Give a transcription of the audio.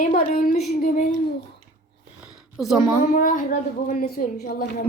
Neymar ölmüşün gömenin yok. O zaman Neymar herhalde babaannesi ölmüş. Allah rahmet.